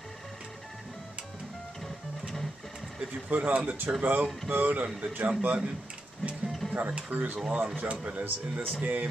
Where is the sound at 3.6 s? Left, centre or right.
Right.